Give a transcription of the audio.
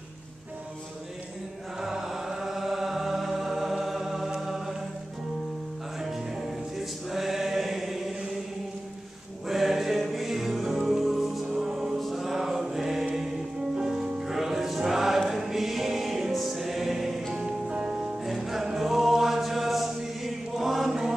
Darling, I can't explain. Where did we lose our way? Girl, it's driving me insane. And I know I just need one more.